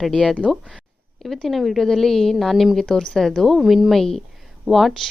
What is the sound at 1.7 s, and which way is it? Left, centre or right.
Speech, centre.